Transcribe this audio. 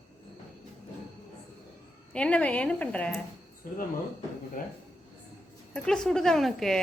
என்ன பண்ணுற? சுடுதாம்மா, பண்ற? அதுக்குள்ள சுடுதா உனக்கு?